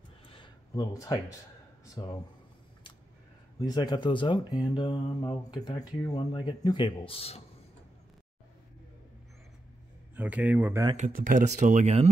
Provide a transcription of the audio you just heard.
a little tight. So at least I got those out, and I'll get back to you when I get new cables. Okay, we're back at the pedestal again.